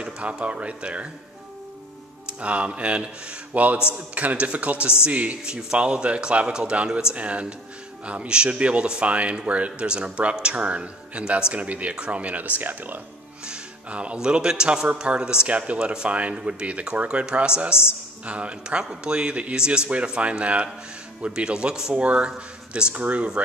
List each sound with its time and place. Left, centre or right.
0.0 s speech: right
2.2 s speech: right
5.4 s a man's voice: centre
7.2 s speech: right
13.5 s speech: right